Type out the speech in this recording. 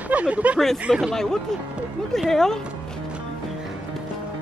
Look at Prince looking like, what the hell?